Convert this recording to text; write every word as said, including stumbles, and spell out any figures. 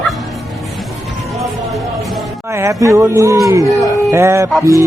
Happy Holi, happy.